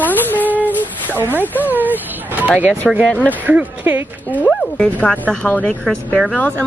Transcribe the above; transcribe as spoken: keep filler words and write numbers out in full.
Ornaments. Oh my gosh. I guess we're getting a fruitcake. Woo! They've got the Holiday Crisp Bear Bells and